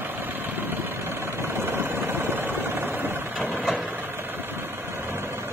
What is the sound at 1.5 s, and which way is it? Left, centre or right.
Vehicle, right.